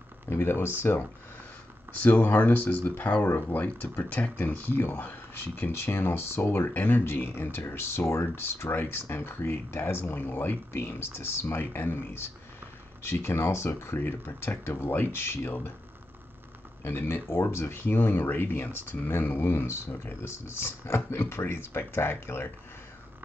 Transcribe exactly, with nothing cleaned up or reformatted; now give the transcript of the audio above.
Maybe that was Syl. Syl harnesses the power of light to protect and heal. She can channel solar energy into her sword strikes and create dazzling light beams to smite enemies. She can also create a protective light shield and emit orbs of healing radiance to mend wounds. Okay, this is something pretty spectacular.